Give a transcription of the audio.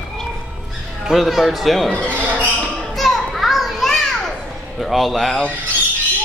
What are the birds doing? They're all loud. They're all loud?